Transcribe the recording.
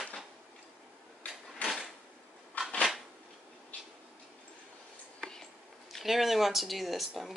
I didn't really want to do this, but I'm